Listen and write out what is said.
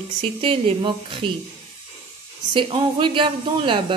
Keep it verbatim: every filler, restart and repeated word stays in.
C'était les moqueries. C'est en regardant là-bas.